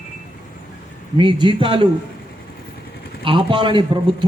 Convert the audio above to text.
మీ జీతాలు ఆపాలని ప్రభుత్వం.